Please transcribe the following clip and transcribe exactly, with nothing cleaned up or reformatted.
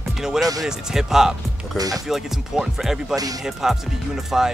You know, whatever it is, it's hip hop. Okay. I feel like it's important for everybody in hip hop to be unified.